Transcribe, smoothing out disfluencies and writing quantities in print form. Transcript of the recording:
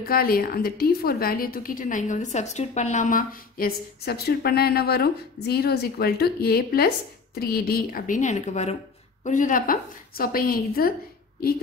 இருக்கா இல்லையா? அந்த T4 value தூக்கிட்டு நான் இங்கே வந்து சப்ஸ்டியூட் பண்ணலாமா? எஸ், சப்ஸ்டியூட் பண்ணால் என்ன வரும்? 0 is equal to A plus 3d அப்படின்னு எனக்கு வரும். புரிஞ்சுதாப்பா? ஸோ அப்போ இது.